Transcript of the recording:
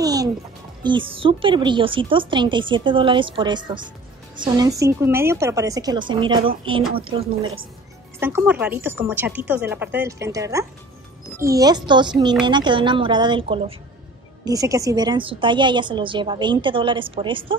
Y súper brillositos, $37 por estos. Son en 5.5, pero parece que los he mirado en otros números. Están como raritos, como chatitos de la parte del frente, ¿verdad? Y estos, mi nena quedó enamorada del color. Dice que si hubiera en su talla, ella se los lleva. $20 por estos.